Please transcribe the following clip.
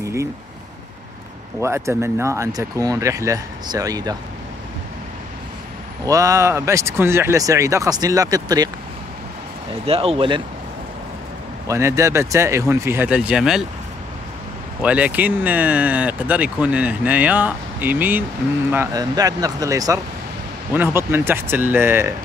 وأتمنى أن تكون رحلة سعيدة. وباش تكون رحلة سعيدة خاصني نلاقي الطريق، هذا أولا. وأنا دابا تائه في هذا الجمل، ولكن يقدر يكون هنايا يمين، من بعد ناخذ اليسار ونهبط من تحت.